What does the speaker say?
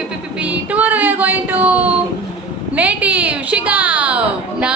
Tomorrow we are going to native Shiggaon.